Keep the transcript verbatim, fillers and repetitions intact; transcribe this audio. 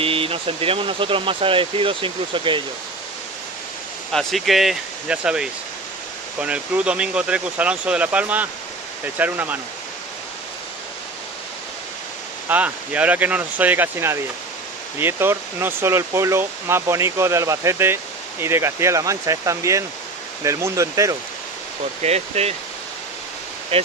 Y nos sentiremos nosotros más agradecidos incluso que ellos. Así que ya sabéis, con el Club Domingo Trecus Alonso de La Palma, echar una mano. Ah, y ahora que no nos oye casi nadie, Liétor no es solo el pueblo más bonito de Albacete y de Castilla-La Mancha, es también del mundo entero, porque este es